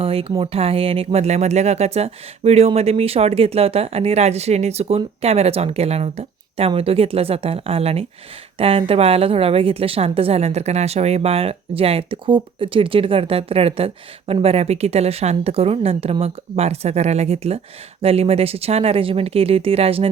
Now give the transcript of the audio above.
एक मोठा आहे आणि एक मधला आहे. मधल्या काकाचा व्हिडिओमध्ये मी शॉर्ट घेतला होता आणि राजश्रीने चुकून कॅमेराच ऑन केला नव्हता, त्यामुळे तो घेतला जाता आला नाही. त्यानंतर बाळाला थोडा वेळ घेतलं शांत झाल्यानंतर, कारण अशा वेळी बाळ जे आहेत ते खूप चिडचिड करतात, रडतात, पण बऱ्यापैकी त्याला शांत करून नंतर मग बारसा करायला घेतलं. गल्लीमध्ये अशी छान अरेंजमेंट केली होती. राजनंदिनी.